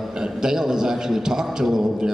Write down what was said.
Dale has actually talked to Little